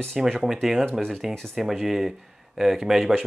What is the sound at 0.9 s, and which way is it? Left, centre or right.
Speech, centre.